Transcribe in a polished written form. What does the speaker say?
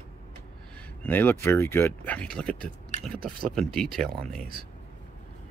And they look very good. I mean, look at the flipping detail on these.